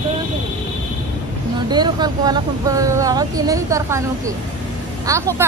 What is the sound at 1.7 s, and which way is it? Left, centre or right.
Speech, centre.